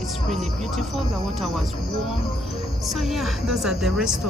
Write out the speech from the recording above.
It's really beautiful. The water was warm. So yeah, those are the rest of.